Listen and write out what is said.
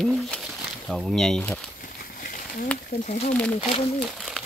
ดอกใหญ่ครับ เอ้า เพิ่นของเฮามื้อนี้เขาบ่มี